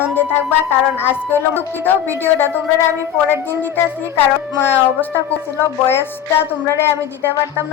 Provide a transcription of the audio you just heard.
আনন্দে থাকবা, কারণ আজকে হলো দুঃখিত ভিডিওটা তোমরা আমি পরের দিন দিতেছি, কারণ অবস্থা খুব ছিল, বয়সটা তোমরা আমি দিতে পারতাম না।